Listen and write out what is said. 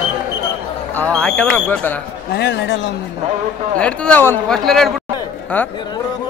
ಹಾಕಿದ್ರ ಗೋಪನ ನಡೆಯಲ್ಲ, ನಡೀತದ. ಒಂದು ಫಸ್ಟ್ನೇ ರೇಟ್ ಬಿಟ್ಟು. ಹಾಂ.